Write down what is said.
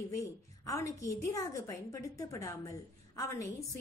அவனுக்கு எதிராக பயன்படுத்தப்படாமல் அவனை